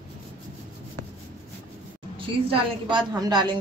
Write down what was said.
चीज़ डालने के बाद हम डालेंगे।